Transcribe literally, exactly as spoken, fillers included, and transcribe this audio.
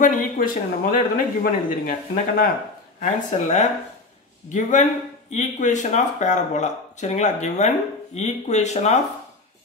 Equation என்ன? முதல் எடுத்தோடனே கிவன் எழுதிருங்க. என்ன கண்ணா ஆன்சரில் given equation of parabola, சரிங்களா? Given equation of.